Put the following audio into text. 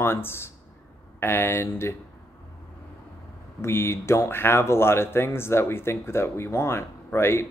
And we don't have a lot of things that we think that we want, right?